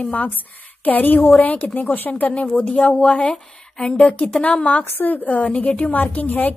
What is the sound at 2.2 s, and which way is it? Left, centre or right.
A woman's voice, left.